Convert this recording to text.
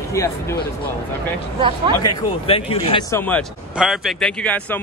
He has to do it as well. Is that okay? That's fine. Okay, cool. Thank you guys so much. Perfect. Thank you guys so much.